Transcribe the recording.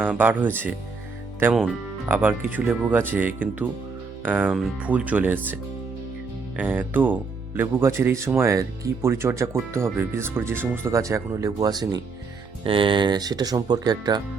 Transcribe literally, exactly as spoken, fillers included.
বার হয়েছে, তেমন আবার কিছু লেবু গাছে কিন্তু ফুল চলে এসেছে। তো লেবু গাছের এই সময়ের কী পরিচর্যা করতে হবে, বিশেষ করে যে সমস্ত গাছে এখনও লেবু আসেনি, সেটা সম্পর্কে একটা।